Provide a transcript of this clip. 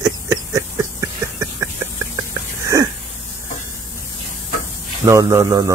No, no, no, no.